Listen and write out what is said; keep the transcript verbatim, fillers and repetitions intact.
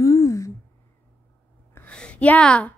Yeah.